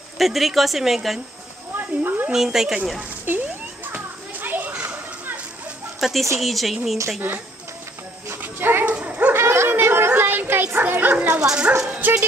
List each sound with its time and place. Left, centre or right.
0.2 s a woman's voice: centre
1.8 s speech: right
2.3 s speech: centre
3.3 s a woman's voice: right
3.9 s children playing: right
5.9 s a woman's voice: centre
7.2 s a woman's voice: right
8.9 s dog: right
9.3 s speech: right
12.0 s speech: right